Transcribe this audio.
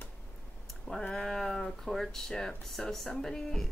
Wow, courtship. So somebody,